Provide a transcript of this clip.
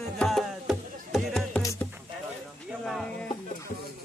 जात फिरत.